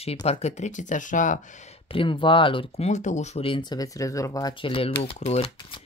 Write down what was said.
Și parcă treceți așa prin valuri, cu multă ușurință veți rezolva acele lucruri.